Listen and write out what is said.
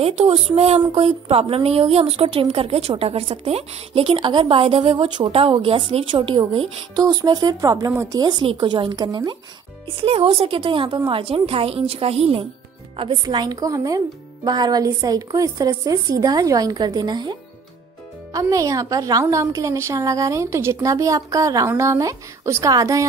तो उसमें हम कोई प्रॉब्लम नहीं होगी, हम उसको ट्रिम करके छोटा कर सकते हैं। लेकिन अगर by the way वो छोटा हो गया, स्लीव छोटी हो गई, तो उसमें फिर प्रॉब्लम होती है स्लीव को ज्वाइन करने में। इसलिए हो सके तो यहाँ पर मार्जिन 2.5 इंच का ही लें। अब इस लाइन को हमें बाहर वाली साइड को इस तरह से सीधा ज्वाइन कर देना है। अब मैं यहाँ पर राउंड आर्म के लिए निशान लगा रही हूँ, तो जितना भी आपका राउंड आर्म है उसका आधा।